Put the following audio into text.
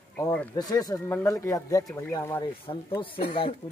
और विशेष इस मंडल के अध्यक्ष भैया हमारे संतोष सिंह राजपूत।